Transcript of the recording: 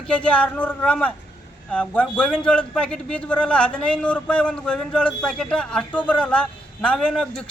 KG 600 ಗ್ರಾಮ ಗೋವಿನ ಜೋಳದ ಪ್ಯಾಕೆಟ್ ಬೀಜ ಬರಲ್ಲ. 1500 ರೂಪಾಯಿ ಒಂದು ಗೋವಿನ ಜೋಳದ ಪ್ಯಾಕೆಟ್, ಅಷ್ಟು ಬರಲ್ಲ. ನಾವೇನು.